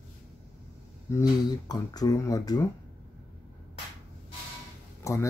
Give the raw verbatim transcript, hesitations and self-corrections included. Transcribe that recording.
Mi control module. Connect.